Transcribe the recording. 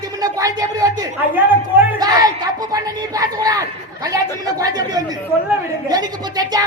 முன்ன குழந்தை எப்படி வந்து? ஐயா, நான் கோயிலுக்கு ஏய், தப்பு பண்ண நீ பேசக்கூடாது. கல்யாணத்துக்கு முன்ன குழந்தை எப்படி வந்து? சொல்ல விடுங்க. எனக்கு இப்ப தெரிஞ்ச.